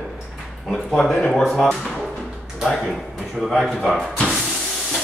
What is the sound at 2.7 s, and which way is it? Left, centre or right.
Speech, centre.